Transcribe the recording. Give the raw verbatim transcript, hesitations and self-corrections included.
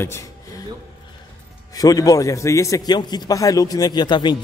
Entendeu? Show de bola, Jefferson. E esse aqui é um kit para Hilux, né? Que já tá vendido.